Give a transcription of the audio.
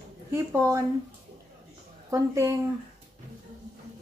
Hipon, konting.